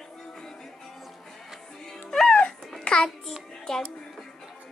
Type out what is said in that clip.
かちちゃん。